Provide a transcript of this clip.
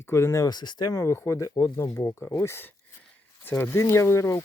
І коренева система виходить однобока. Ось це один я вирвав.